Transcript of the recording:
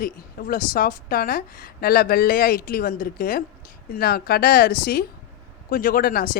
எவ்வளோ சாஃப்டான நல்லா வெள்ளையாக இட்லி வந்திருக்கு. இது நான் கடை அரிசி கொஞ்சம் கூட நான்.